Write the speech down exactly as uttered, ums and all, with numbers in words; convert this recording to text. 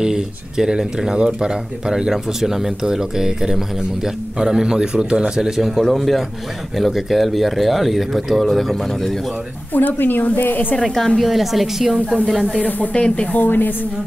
Quiere el entrenador para, para el gran funcionamiento de lo que queremos en el Mundial. Ahora mismo disfruto en la selección Colombia, en lo que queda el Villarreal, y después todo lo dejo en manos de Dios. Una opinión de ese recambio de la selección con delanteros potentes, jóvenes.